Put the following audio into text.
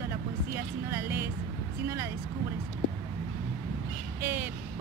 La poesía si no la lees, si no la descubres.